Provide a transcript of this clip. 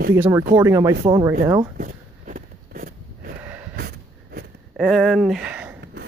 Because I'm recording on my phone right now. And